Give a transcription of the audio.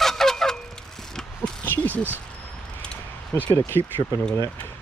Oh, Jesus. I'm just going to keep tripping over that.